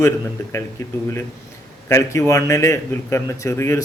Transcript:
വരുന്നുണ്ട്. കൽക്കി 2-ൽ, കൽക്കി 1-ൽ ദുൽഖറിന് ചെറിയൊരു